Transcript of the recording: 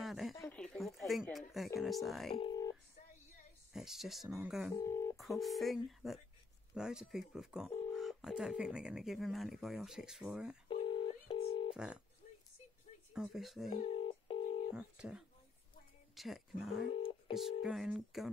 Had it. I think they're going to say it's just an ongoing cough thing that loads of people have got. I don't think they're going to give him antibiotics for it, but obviously I have to check now. Because going